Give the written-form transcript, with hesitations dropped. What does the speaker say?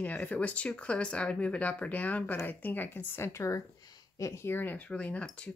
If it was too close, I would move it up or down, but I think I can center it here and it's really not too